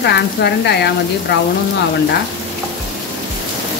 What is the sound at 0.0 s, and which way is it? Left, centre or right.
Speech, left.